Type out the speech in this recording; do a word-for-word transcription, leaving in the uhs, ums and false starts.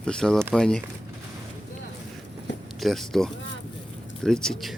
Писала пані. Це сто тридцять.